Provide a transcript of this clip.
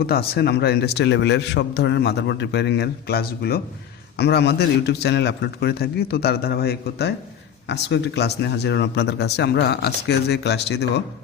আছেন, আমরা ইন্ডাস্ট্রি লেভেলের সব ধরনের মাদারবোর্ড রিপেয়ারিংয়ের ক্লাসগুলো আমরা আমাদের ইউটিউব চ্যানেলে আপলোড করে থাকি। তো তার ধারাবাহিকতায় আজকে একটি ক্লাস নিয়ে হাজির হলাম আপনাদের কাছে। আমরা আজকে যে ক্লাসটি দেব,